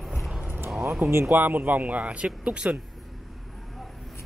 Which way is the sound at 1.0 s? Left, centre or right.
Right.